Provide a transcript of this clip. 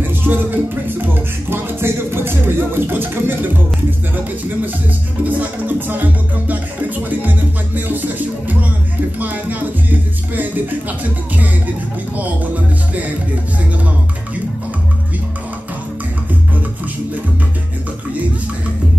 And straight up in principle, quantitative material is what's commendable. Instead of its nemesis, with the cycle of time will come back in 20 minutes like male sexual prime. If my analogy is expanded, not to be candid, we all will understand it. Sing along. You are, we are, I am, but a crucial ligament in the creator's hand.